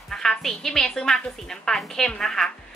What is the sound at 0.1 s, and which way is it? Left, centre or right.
Music, centre.